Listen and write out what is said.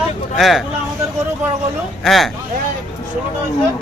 হ্যাঁ। আমাদের গরু বড় গরু। হ্যাঁ। 16টা হয়েছে।